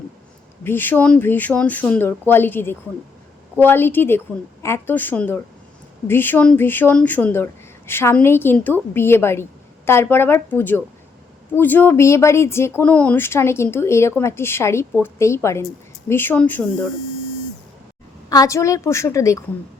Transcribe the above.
ভীষণ ভীষণ সুন্দর। কোয়ালিটি দেখুন, কোয়ালিটি দেখুন, এত সুন্দর, ভীষণ ভীষণ সুন্দর। সামনেই কিন্তু বিয়ে বাড়ি, তারপর আবার পুজো, পুজো বিয়ে বাড়ি যে কোনো অনুষ্ঠানে কিন্তু এরকম একটি শাড়ি পরতেই পারেন, ভীষণ সুন্দর। আঁচলের পোর্শনটা দেখুন।